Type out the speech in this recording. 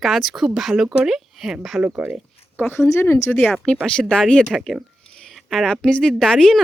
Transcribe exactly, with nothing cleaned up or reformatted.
কাজ খুব ভালো করে? হ্যাঁ, ভালো করে। কখন জানেন? যদি আপনি পাশে দাঁড়িয়ে থাকেন। আর আপনি যদি দাঁড়িয়ে না।